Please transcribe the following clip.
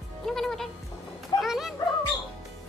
Inom ka ng water. Tama na yan.